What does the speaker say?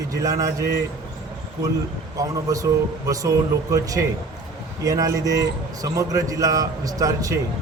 જિલ્લાના જે કુલ 175 200 લોકો છે, એના લીધે સમગ્ર જિલ્લા વિસ્તાર છે.